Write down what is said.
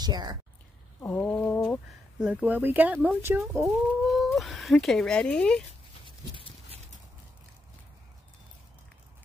Share. Oh, look what we got, Mojo. Oh, okay, ready?